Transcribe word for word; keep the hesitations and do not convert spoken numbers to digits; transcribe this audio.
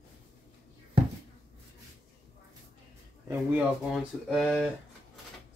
And we are going to add